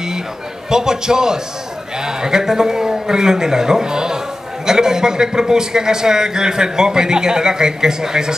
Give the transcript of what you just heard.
Popo Chos. Yan. Ang ganda nung relo nila, no? Oo. Ang ganda Alam mo, pag nito. nag-propose ka nga sa girlfriend mo, pwedeng yan na lang kahit kaysa.